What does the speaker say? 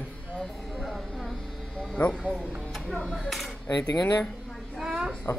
Nope. Anything in there? No.